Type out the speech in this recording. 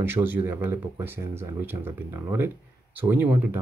Shows you the available questions and which ones have been downloaded. So when you want to